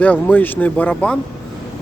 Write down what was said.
Йде в миючний барабан.